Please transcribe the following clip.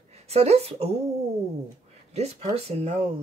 So this, ooh, this person knows.